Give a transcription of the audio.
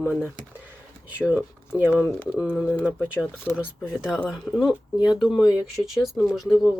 Мене, що я вам на початку розповідала. Ну, я думаю, якщо чесно, можливо,